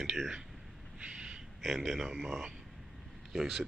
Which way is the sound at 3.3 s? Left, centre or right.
Centre.